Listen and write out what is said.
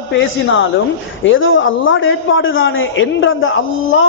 பேசினாலும் ஏதோ அல்லாஹ் ஏற்பாடு தானே என்ற அந்த அல்லாஹ்.